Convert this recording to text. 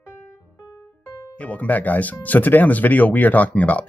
Hey, welcome back, guys. So today on this video, we are talking about